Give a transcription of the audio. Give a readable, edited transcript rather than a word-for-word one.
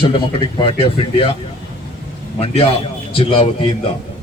Democratic Party of India Mandya ಜಿಲ್ಲಾ ವತಿಯಿಂದ.